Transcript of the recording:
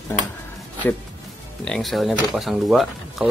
Nah, sip. Ini engselnya gue pasang dua. Kalau